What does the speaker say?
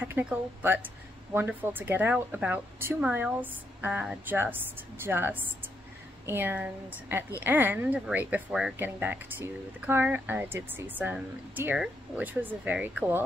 Technical, but wonderful to get out, about 2 miles, just. And at the end, right before getting back to the car, I did see some deer, which was very cool.